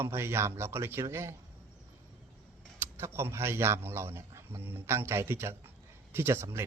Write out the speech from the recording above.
ความพยายามเราก็เลยคิดว่าเอ๊ะ ถ้าความพยายามของเราเนี่ยมันตั้งใจที่จะสำเร็จ